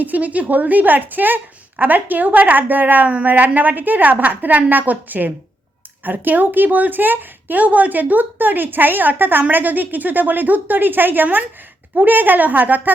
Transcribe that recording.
মিছিমিছি হলদি বাটছে, আবার কেউ বা রান্নাবাটিতে ভাত রান্না করছে। আর কেউ কি বলছে, কেউ বলছে ধুত্তরি ছাই, অর্থাৎ আমরা যদি কিছুতে বলি ধুত্তরি ছাই, যেমন পুড়ে গেল হাত, অর্থাৎ।